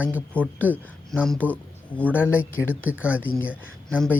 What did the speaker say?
வாங்கி போட்டு நம்ம உடலை கெடுத்துக்காதீங்க. நம்ம.